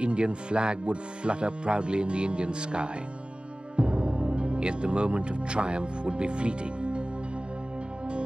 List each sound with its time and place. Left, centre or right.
0.0 s speech: right